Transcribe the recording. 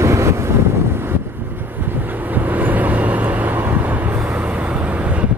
(no speech)